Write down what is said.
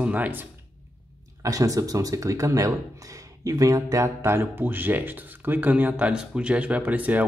Achando essa opção, você clica nela e vem até atalho por gestos. Clicando em atalhos por gestos, vai aparecer